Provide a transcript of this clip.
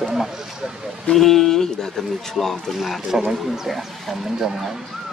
មក ដែលតែមានឆ្លងទៅណាទៅ សុំឲ្យគេតែខ្ញុំមិនចាំថ្ងៃ។